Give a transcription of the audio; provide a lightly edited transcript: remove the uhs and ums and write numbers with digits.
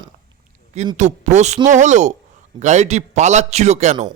কিন্তু প্রশ্ন হলো, গাড়িটি পালাচ্ছিল কেন?